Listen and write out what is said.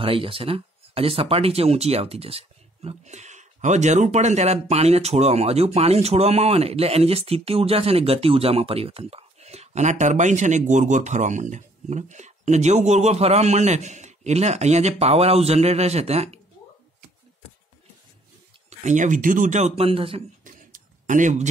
ભરાઈ જશે ને આ જે સપાટી છે ઊંચી આવતી જશે. હવે જરૂર પડે ને ત્યારે પાણીને છોડવામાં આવે. જેવું પાણીને છોડવામાં આવે ને એટલે એની જે સ્થિતિ ઉર્જા છે ને ગતિ ઉર્જામાં પરિવર્તન પામે અને આ ટર્બાઇન છે ને એ ગોળ ગોળ ફરવા માંડે, બરાબર? અને જેવું ગોળ ગોળ ફરવા માંડે એટલે અહીંયા જે power house generator છે ત્યાં અહીંયા વિદ્યુત ઉર્જા ઉત્પન્ન થશે અને